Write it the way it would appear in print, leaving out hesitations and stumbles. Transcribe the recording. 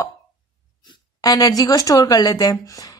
Energy को store कर लेते हैं।